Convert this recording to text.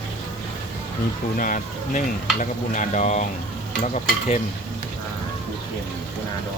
มีปูนานึ่งแล้วก็ปูนาดอง แล้วก็ปูเค็ม ปูเค็มปูนาดอง